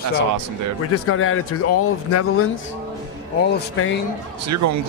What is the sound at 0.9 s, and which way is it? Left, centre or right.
Speech, left.